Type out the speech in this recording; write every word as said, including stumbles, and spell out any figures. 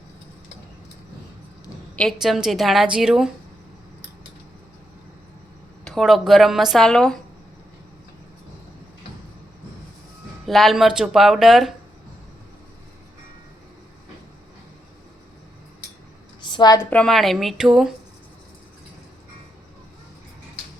એક ચમચી ધાણા જીરું, થોડોક ગરમ મસાલો, લાલ મરચું પાવડર, સ્વાદ પ્રમાણે મીઠું.